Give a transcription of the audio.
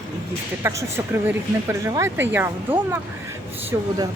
їсти. Так що все, Кривий Ріг, не переживайте, я вдома, все буде.